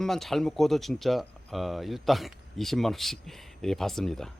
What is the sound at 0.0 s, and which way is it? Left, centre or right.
Speech, centre.